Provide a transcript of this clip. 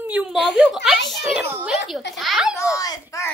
You, Mario. I straight up raped you. I'm going first.